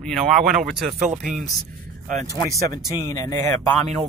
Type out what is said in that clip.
You know, I went over to the Philippines in 2017, and they had a bombing over.